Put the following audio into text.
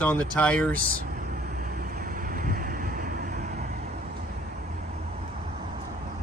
On the tires.